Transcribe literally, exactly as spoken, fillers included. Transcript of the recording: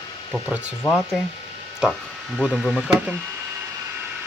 Попрацювати. Так, будемо вимикати.